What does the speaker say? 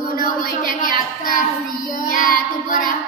বৈঠকে আত্তাহিয়াতু পড়া।